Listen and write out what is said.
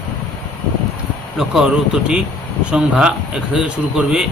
লক্ষ্য করো উত্তরটি সংজ্ঞা এখানে শুরু করবে।